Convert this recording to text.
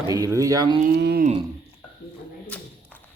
ดีหรือยัง อยู่ตรงไหนดู